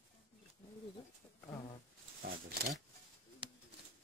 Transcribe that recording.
Ḥbes, ha?